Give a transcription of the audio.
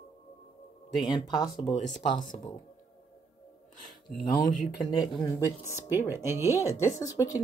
The impossible is possible. As long as you connect with spirit. And yeah, this is what you